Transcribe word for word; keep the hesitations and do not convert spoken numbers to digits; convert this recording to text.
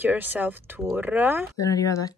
Yourself Tour. Sono arrivata.